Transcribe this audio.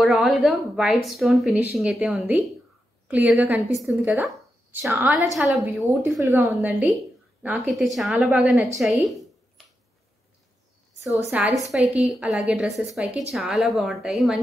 ఓవరాల్గా white stone finishing అయితే ఉంది, క్లియర్గా కనిపిస్తుంది కదా. చాలా చాలా బ్యూటిఫుల్గా ఉందండి, నాకైతే చాలా బాగా నచ్చాయి. సో శారీస్ పైకి అలాగే డ్రెస్సెస్ పైకి చాలా బాగుంటాయి.